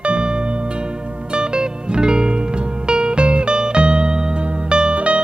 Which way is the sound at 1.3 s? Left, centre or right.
Right.